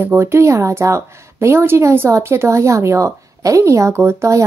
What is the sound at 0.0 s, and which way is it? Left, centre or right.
A woman's voice, right.